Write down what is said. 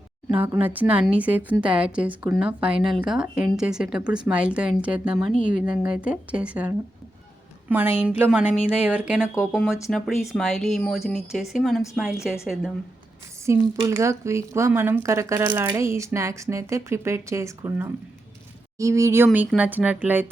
నాకు నచ్చిన అన్ని షేప్స్ని తయారు చేసుకున్న. ఫైనల్గా ఎండ్ చేసేటప్పుడు స్మైల్తో ఎండ్ చేద్దామని ఈ విధంగా అయితే చేశాను. మన ఇంట్లో మన మీద ఎవరికైనా కోపం వచ్చినప్పుడు ఈ స్మైలీ ఇమోజిని ఇచ్చేసి మనం స్మైల్ చేసేద్దాం. సింపుల్గా, క్విక్గా మనం కరకరలాడే ఈ స్నాక్స్ని అయితే ప్రిపేర్ చేసుకున్నాం. ఈ వీడియో మీకు నచ్చినట్లయితే.